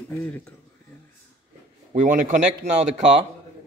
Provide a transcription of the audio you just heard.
We want to connect now the car.